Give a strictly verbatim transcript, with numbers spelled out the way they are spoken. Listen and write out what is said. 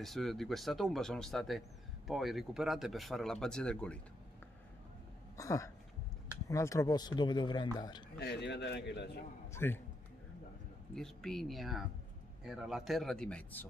Di questa tomba sono state poi recuperate per fare l'abbazia del Goleto. Ah, un altro posto dove dovrò andare. Eh, devi andare anche là. Sì. L'Irpinia era la terra di mezzo.